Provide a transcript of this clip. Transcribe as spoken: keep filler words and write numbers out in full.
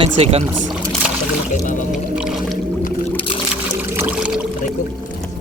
Nine seconds. Sabi mo kay mama mo. Aray ko.